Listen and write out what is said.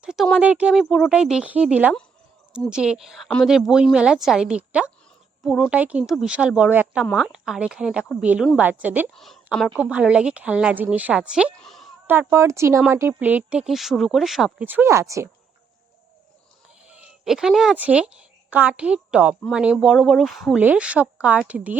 তো তোমাদেরকে আমি পুরোটাই দেখিয়ে দিলাম যে আমাদের বইমেলার চারিদিকটা পুরোটাই কিন্তু বিশাল বড় একটা মাঠ। আর এখানে দেখো বেলুন বাচ্চাদের, আমার খুব ভালো লাগে, খেলনা জিনিস আছে। তারপর চীনামাটির প্লেট থেকে শুরু করে সব কিছুই আছে। এখানে আছে কাঠের টব, মানে বড় বড় ফুলের সব কাঠ দিয়ে।